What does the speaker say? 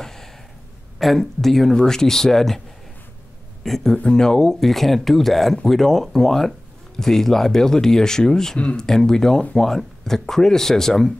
And the university said, no, you can't do that. We don't want the liability issues, and we don't want the criticism.